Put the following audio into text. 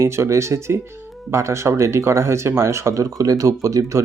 চলে এসেছি। বাটা সব রেডি করা হয়েছে, মায়ের সদর খুলে ধূপ প্রদীপ ধরিয়ে।